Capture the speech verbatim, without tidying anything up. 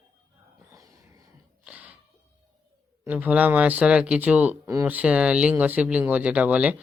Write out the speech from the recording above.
ভোলা মহেশ্বরের কিছু লিঙ্গ, শিবলিঙ্গ যেটা বলে।